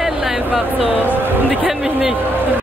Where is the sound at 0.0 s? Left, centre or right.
Centre.